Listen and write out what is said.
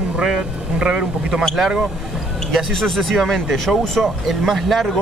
Un reverb un poquito más largo y así sucesivamente. Yo uso el más largo.